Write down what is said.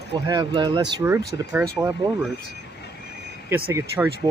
Will have less rooms, and the Paris will have more rooms. I guess they could charge more.